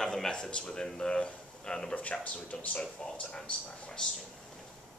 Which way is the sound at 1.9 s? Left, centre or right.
Left.